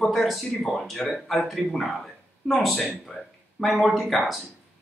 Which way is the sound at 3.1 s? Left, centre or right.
Centre.